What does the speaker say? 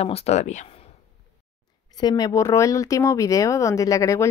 Todavía. Se me borró el último video donde le agrego el